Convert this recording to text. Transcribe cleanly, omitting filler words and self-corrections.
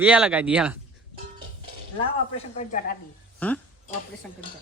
બે લગાવી દી હાલ. લાવ, ઓપરેશન કરી ચટા દી. હા. ઓપરેશન કરી.